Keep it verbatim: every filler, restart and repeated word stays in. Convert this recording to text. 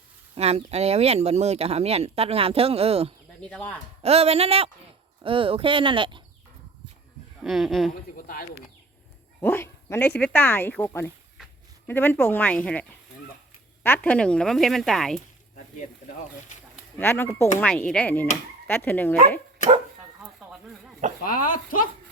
งามอะไรเมียนบนมือจะหาเมียนตัดงามเทิงเออ แบบนี้แต่ว่า เออแบบนั้นแล้ว เออโอเคนั่นแหละ อืมอืม มันสิบ่ตายบ่แม่ โอ้ยมันได้สิไปตายกกอันนี้มันจะมันโป่งใหม่แหละ แม่นบ่ ตัดเธอหนึ่งแล้วมันเพมันตาย ตัดเย็นก็ได้ออกเลย รัดมันก็โป่งใหม่อีกได้นี่นะตัดเธอหนึ่งเลยเด้ เข้าตอนมันนั่น ปาดทุ